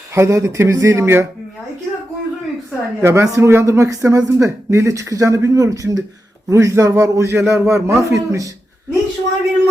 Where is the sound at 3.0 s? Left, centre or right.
Right.